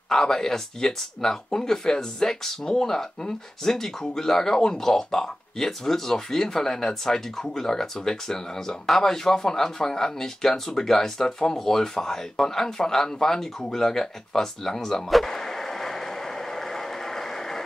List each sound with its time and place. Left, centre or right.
0.1 s speech: centre